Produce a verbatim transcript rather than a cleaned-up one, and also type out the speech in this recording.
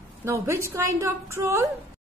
Now which kind of troll?